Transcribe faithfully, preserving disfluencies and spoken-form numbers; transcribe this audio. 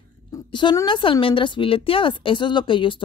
Son unas almendras fileteadas, eso es lo que yo estoy.